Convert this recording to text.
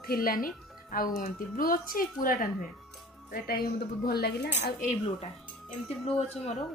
ଥିଲାନି। ଆଉ ଏମିତି ବ୍ଲୁ ଅଛି, ପୁରାଟା ନୁହେଁ। ତ ଏଇଟା ବି ମୋତେ ବହୁତ ଭଲ ଲାଗିଲା। ଆଉ ଏଇ ବ୍ଲୁଟା, ଏମିତି ବ୍ଲୁ ଅଛି ମୋର।